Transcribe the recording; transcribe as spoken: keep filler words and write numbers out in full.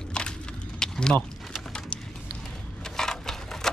No.